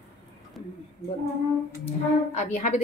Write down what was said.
बोलो। अब यहाँ पे।